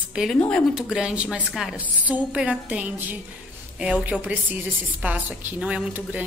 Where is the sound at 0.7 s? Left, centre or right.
Centre.